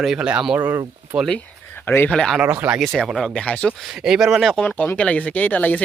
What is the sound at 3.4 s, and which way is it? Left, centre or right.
Speech, left.